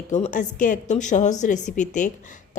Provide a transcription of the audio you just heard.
আজকে একদম সহজ রেসিপিতে।